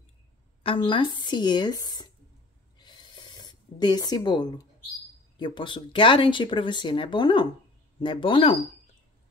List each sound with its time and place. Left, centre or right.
0.7 s speech: left
2.8 s a sound: centre
5.4 s speech: centre